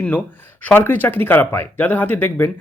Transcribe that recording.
সরকারি চাকরি কারা পায়? যাদের হাতে দেখবেন।